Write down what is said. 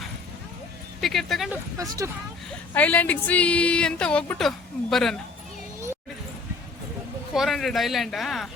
Ticket ತಗೊಂಡು first ಐಲ್ಯಾಂಡಿಗೆ Zee ಅಂತ ಹೋಗ್ಬಿಟ್ಟು ಬರೋಣ. 400 ಐಲ್ಯಾಂಡಾ?